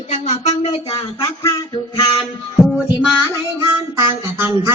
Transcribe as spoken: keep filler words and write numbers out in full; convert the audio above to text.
จังว่าฟังเด้อจ้าศรัทธาทุกท่านผู้ที่มาในงานต่างก็ตั้ง